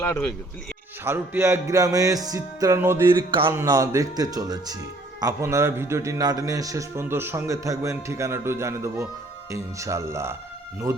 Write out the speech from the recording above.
হয়ে গেছে। সারুটিয়া গ্রামে চিত্রা নদীর কান্না দেখতে চলেছি। আপনারা ভিডিওটি না টেনে শেষ পর্যন্ত সঙ্গে থাকবেন, ঠিকানাটু জানিয়ে দেবো ইনশাল্লাহ। নদী।